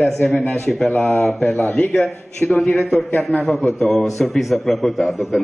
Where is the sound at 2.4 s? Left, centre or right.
Left.